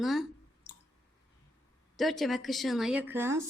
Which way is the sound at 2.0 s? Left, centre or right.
Centre.